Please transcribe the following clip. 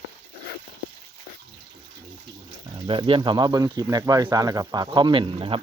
แวะเวียนเข้ามาเบิ่งคลิปแน็กบ่าวอีสานแล้วก็ฝากคอมเมนต์นะครับ